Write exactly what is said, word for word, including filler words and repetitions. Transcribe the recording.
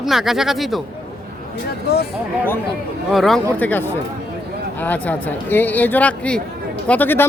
না, কাছাকাছি তো। ও, রংপুর থেকে আসছে। আচ্ছা আচ্ছা, এ এ জোড়া কি কত কি দাম?